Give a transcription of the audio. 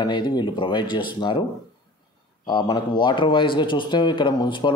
అనేది వీళ్ళు ప్రొవైడ్ చేస్తున్నారు. మనకు వాటర్ వైజ్గా చూస్తే ఇక్కడ మున్సిపల్.